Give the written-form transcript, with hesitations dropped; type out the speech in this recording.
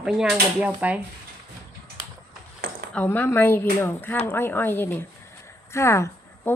ไปย่างบัดเดียวไป เอามาใหม่พี่น้อง ข้างอ้อยๆ อยู่เนี่ย ค่ะ